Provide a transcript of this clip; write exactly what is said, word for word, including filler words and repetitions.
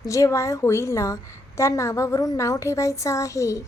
जे बाळ होईल ना, त्या नावावरून नाव ठेवायचं आहे.